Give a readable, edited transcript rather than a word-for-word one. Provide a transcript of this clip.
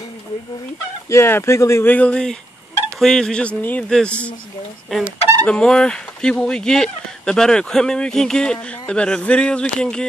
Wiggly. Yeah, Piggly Wiggly. Please, we just need this. And the more people we get, the better equipment we can get, the better videos we can get.